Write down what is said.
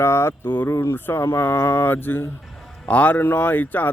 তরুণ সমাজ, আর নয়।